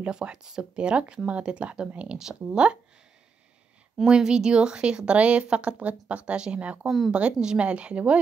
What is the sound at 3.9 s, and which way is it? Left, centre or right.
A woman's voice, centre.